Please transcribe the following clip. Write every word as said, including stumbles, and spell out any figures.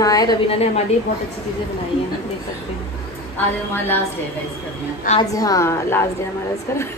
हाँ, रवीना ने हमारे लिए बहुत अच्छी चीज़ें बनाई हैं, देख सकते हैं। आज हमारा लास्ट डे है इस घर में। आज हाँ लास्ट डे हमारा इसका।